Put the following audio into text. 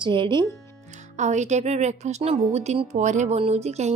Ready. ଆଉ ଏଇ ଟାଇପ୍ର ବ୍ରେକଫାଷ୍ଟ ନା ବହୁତ ଦିନ ପରେ ବନଉଛି, କାହିଁକି।